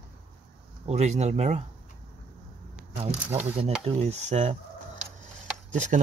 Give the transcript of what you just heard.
Original mirror. Now what we're gonna do is just gonna